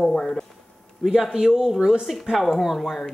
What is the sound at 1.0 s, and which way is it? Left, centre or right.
Speech, centre.